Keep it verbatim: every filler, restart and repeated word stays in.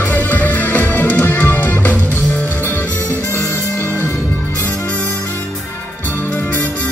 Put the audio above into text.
(no speech)